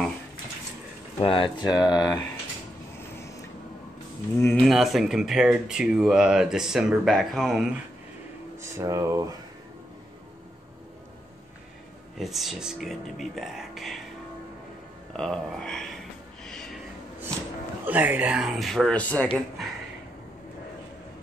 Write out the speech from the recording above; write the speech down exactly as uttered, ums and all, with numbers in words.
But uh, nothing compared to uh, December back home. So it's just good to be back. Uh, lay down for a second.